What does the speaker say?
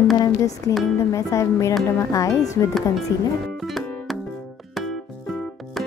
And then I'm just cleaning the mess I've made under my eyes with the concealer.